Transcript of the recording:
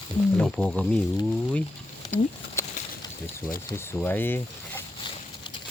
กำลังโผล่ก็มีอุ้ย สวยๆสวยๆ